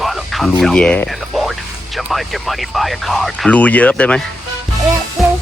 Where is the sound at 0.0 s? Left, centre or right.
Centre.